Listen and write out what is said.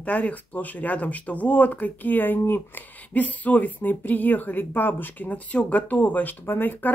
Комментариях сплошь и рядом, что вот какие они бессовестные, приехали к бабушке на все готовое, чтобы она их кормила.